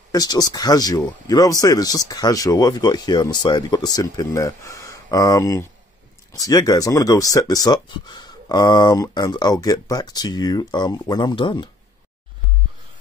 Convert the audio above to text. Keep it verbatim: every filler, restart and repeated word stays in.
It's just casual. You know what I'm saying? It's just casual. What have you got here on the side? You got the SIM pin there. Um, so yeah, guys, I'm gonna go set this up, um, and I'll get back to you, um, when I'm done.